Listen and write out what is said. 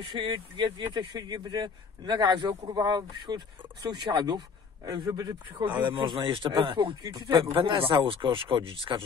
Ja też się nie będę narażał, kurwa, wśród sąsiadów, żeby przychodził. Ale można jeszcze penesa uszkodzić, skacząc.